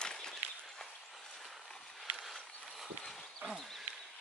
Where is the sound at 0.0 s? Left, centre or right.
Centre.